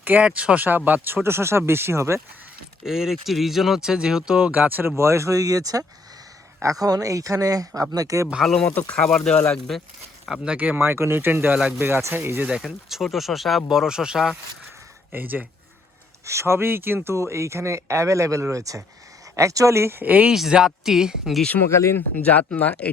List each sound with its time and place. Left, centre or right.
0.0 s speech: right
2.8 s speech: centre; by 8.3 s right
9.0 s speech: centre
10.4 s speech: centre
12.6 s speech: centre
15.1 s speech: right
16.2 s speech: right
20.1 s speech: right
20.3 s speech: centre
21.7 s speech: left
22.2 s speech: left